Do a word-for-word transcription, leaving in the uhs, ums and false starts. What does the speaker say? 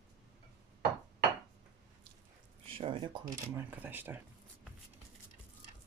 Şöyle koydum arkadaşlar.